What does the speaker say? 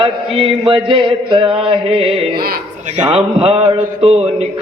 की मजेत आहे, सांभाळतो.